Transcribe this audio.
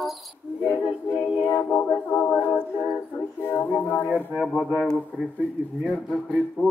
Без истления Бога Слова рождшую, сущую Силы смертныя обладаяй, воскресый из мертвых, Христос.